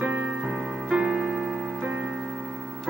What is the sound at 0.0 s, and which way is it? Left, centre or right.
Music, centre.